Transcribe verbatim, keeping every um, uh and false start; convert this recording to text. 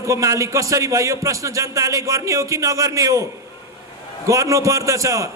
को मालिक कसरी भयो? यो प्रश्न जनताले गर्ने हो कि नगर्ने हो? गर्नु पर्दछ।